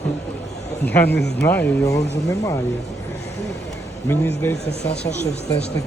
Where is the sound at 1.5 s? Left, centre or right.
Centre.